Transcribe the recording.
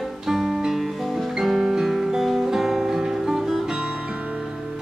(no speech)